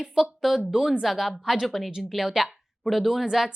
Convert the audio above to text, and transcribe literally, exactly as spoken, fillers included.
फक्त दोन जागा भाजपने जिंकल्या होत्या. पुढे दोन हजार.